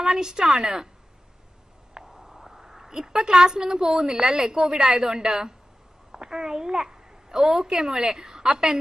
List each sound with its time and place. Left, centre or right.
0.0 s a woman's voice: right
2.0 s a sound: centre
3.2 s a woman's voice: right